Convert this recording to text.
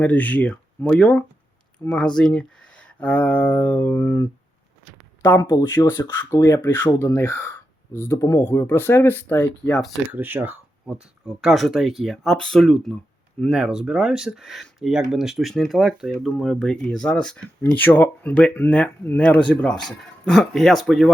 Мережі Мойо в магазині. Там вийшло, що коли я прийшов до них з допомогою про сервіс, так як я в цих речах, от кажу так, як є, абсолютно не розбираюся. І як би не штучний інтелект, то я думаю, би і зараз нічого би не розібрався. Я сподіваюся.